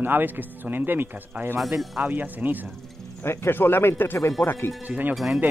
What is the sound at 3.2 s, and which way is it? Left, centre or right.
Speech, left.